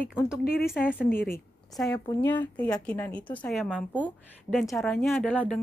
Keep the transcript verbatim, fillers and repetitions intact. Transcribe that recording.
Untuk diri saya sendiri. Saya punya keyakinan itu, saya mampu, dan caranya adalah dengan